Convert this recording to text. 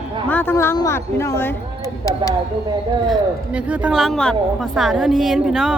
มาทางหลังวัดพี่น้องเอ้ย สบายดูแม่เด้อ นี่คือทางหลังวัดปราสาทเฮือนหินพี่น้อ